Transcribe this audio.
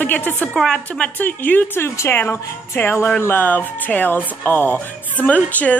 Forget to subscribe to my YouTube channel, Taylor Love Tells All. Smooches.